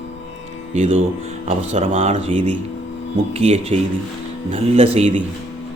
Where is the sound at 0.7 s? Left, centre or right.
Right.